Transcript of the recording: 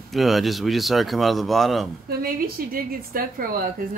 Yeah, we just saw her come out of the bottom. But maybe she did get stuck for a while, because